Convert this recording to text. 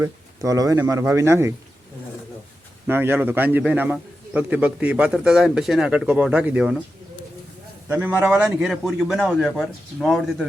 તો હાલો હવે ને મારા ભાભી નાખી નાખી. ચાલો તો કાનજીભાઈ આમાં ભક્તિ ભક્તિ પાથરતા જાય ને પછી એના કટકો ભાવ ઢાંકી દેવાનો. તમે મારા વાળાને ઘેરે પૂરીયું બનાવજો એકવાર, ન આવડતી તો.